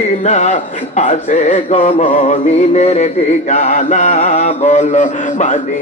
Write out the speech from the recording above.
আসে গো মমিনের ঠিকানা বলো।